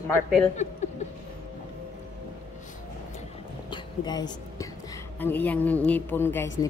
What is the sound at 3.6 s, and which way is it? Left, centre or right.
Music, centre.